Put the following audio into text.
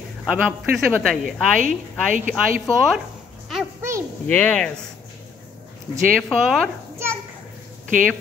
अब आप फिर से बताइए। I for Apple. Yes. J for Jug. K.